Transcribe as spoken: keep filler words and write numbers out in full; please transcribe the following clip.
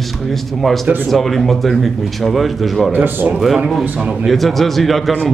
Ինձ թվում է այստեղից ավելի մտերմիկ միջավայր դժվար է ապահովել։ Եթե ձեզ իրականում